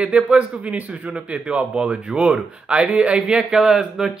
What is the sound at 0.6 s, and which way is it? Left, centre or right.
Speech, right.